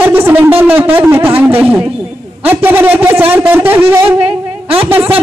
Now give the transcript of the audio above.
के सिलेंडर ला तक में टांग दे हे। अतके बड़े अत्याचार करते हुए आप मन सब।